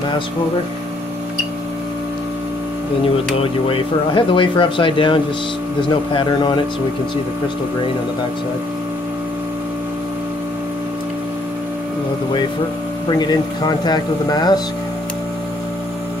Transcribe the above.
Mask holder. Then you would load your wafer. I have the wafer upside down, just there's no pattern on it, so we can see the crystal grain on the back side. Load the wafer, bring it in contact with the mask.